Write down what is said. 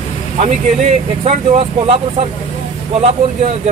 आम्ही गेले 61 दिवस कोल्हापूर.